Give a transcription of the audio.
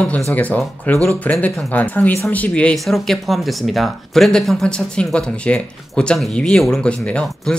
분석에서 걸그룹 브랜드 평판 상위 30위에 새롭게 포함됐습니다. 브랜드 평판 차트인과 동시에 곧장 2위에 오른 것인데요.